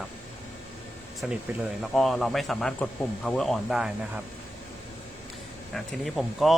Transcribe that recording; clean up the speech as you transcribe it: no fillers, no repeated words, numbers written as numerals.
สนิทไปเลย แล้วก็เราไม่สามารถกดปุ่ม power on ได้นะครับ ทีนี้ผมก็